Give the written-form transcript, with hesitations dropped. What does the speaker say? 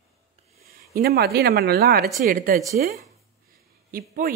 இந்த மாதிரி நம்ம நல்லா அரைச்சி எடுத்தாச்சு. இப்போ